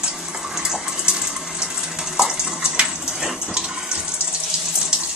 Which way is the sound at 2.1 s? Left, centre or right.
Centre.